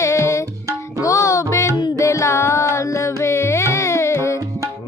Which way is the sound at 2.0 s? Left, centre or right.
Left.